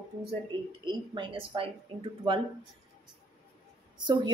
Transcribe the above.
2 are 8, 8 minus 5 into 12. So here